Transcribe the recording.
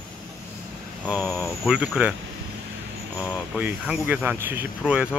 골드크랩 거의 한국에서 한 70%에서